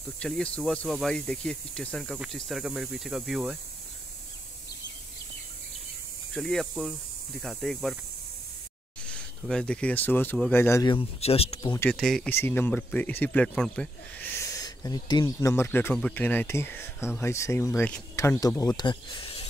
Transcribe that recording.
तो चलिए सुबह सुबह भाई देखिए स्टेशन का कुछ इस तरह का मेरे पीछे का व्यू है। चलिए आपको दिखाते हैं एक बार। तो गाइस देखिएगा सुबह सुबह गाइस आज हम जस्ट पहुँचे थे इसी नंबर पे, इसी प्लेटफॉर्म पे, यानी 3 नंबर प्लेटफॉर्म पे ट्रेन आई थी। हाँ भाई सही में भाई ठंड तो बहुत है।